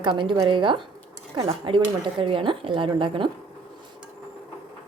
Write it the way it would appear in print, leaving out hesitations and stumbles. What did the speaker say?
Comment പറയുക. കണ്ടോ, അടിപൊളി മുട്ടക്കറിയാണ്, എല്ലാവരും ഉണ്ടാക്കണം.